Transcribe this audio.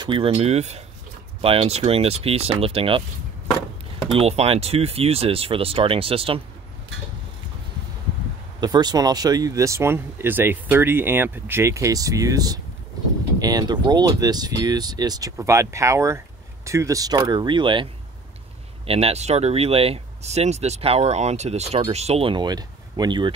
We remove by unscrewing this piece and lifting up. We will find two fuses for the starting system. The first one I'll show you, this one is a 30 amp J-case fuse. And the role of this fuse is to provide power to the starter relay. And that starter relay sends this power onto the starter solenoid when you are